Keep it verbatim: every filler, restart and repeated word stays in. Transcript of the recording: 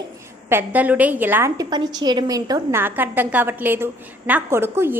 పెద్దలుడే ఎలాంటి పని చేయడం ఏంటో నాకు అర్థం కావట్లేదు. నా కొడుకు.